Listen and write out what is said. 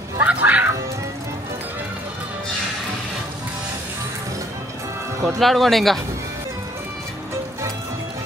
కొట్లాడుకోండి ఇంకా.